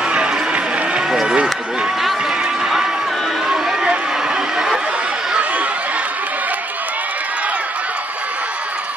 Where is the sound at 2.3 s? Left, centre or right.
Centre.